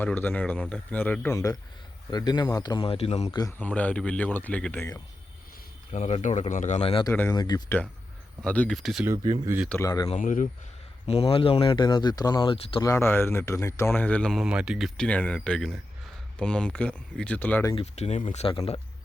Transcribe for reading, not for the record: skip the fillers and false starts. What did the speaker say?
ഇവിടെ തന്നെ കിടന്നോട്ടെ. പിന്നെ റെഡുണ്ട്. റെഡിനെ മാത്രം മാറ്റി നമുക്ക് നമ്മുടെ ആ ഒരു വലിയ കുളത്തിലേക്ക് ഇട്ടേക്കാം. കാരണം റെഡ് അവിടെ കിടന്നുണ്ട്. കാരണം അതിനകത്ത് കിടക്കുന്ന ഗിഫ്റ്റാണ്. അത് ഗിഫ്റ്റ് സിലോപ്പിയും ഇത് ചിത്രലാടയാണ്. നമ്മളൊരു 3-4 തവണയായിട്ട് അതിനകത്ത് ഇത്ര നാൾ ചിത്രലാടായിരുന്നു ഇട്ടിരുന്നത്. ഇത്തവണ ഏതായാലും നമ്മൾ മാറ്റി ഗിഫ്റ്റിനെയാണ് ഇട്ടേക്കുന്നത്. അപ്പം നമുക്ക് ഈ ചിത്രലാടയും ഗിഫ്റ്റിനെയും മിക്സ് ആക്കണ്ട.